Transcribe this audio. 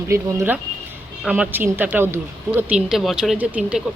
Complete বন্ধুরা, আমার চিন্তাটাও দূর। পুরো 3টে বছরের যে 3টে।